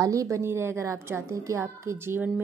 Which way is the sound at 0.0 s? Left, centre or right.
Right.